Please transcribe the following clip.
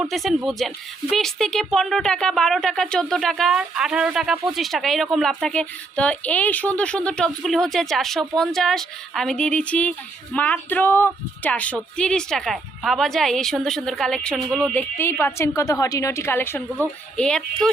করতেছেন বুঝছেন, 20 থেকে 15 টাকা, 12 টাকা, 14 টাকা, 18 টাকা, 25 টাকা এরকম লাভ থাকে। তো এই সুন্দর সুন্দর টপসগুলি হচ্ছে 450, আমি দিয়ে দিচ্ছি মাত্র 430 টাকায়। ভাবা যায় এই সুন্দর সুন্দর কালেকশনগুলো দেখতেই পাচ্ছেন কত হটি নটি কালেকশনগুলো এত।